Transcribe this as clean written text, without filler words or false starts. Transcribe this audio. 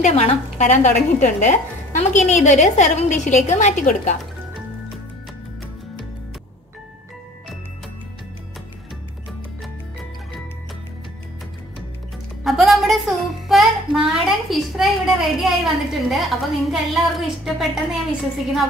മണം വരാൻ തുടങ്ങിയിട്ടുണ്ട്. നമുക്കിനി ഇതൊരു സെർവിങ് ഡിഷിലേക്ക് മാറ്റി കൊടുക്കാം. അപ്പൊ നമ്മുടെ സൂപ്പർ നാടൻ ഫിഷ് ഫ്രൈ ഇവിടെ റെഡി ആയി വന്നിട്ടുണ്ട്. അപ്പൊ നിങ്ങൾക്ക് എല്ലാവർക്കും ഇഷ്ടപ്പെട്ടെന്ന് ഞാൻ വിശ്വസിക്കുന്നു.